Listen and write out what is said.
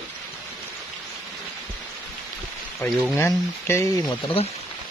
Payungan kay mo to.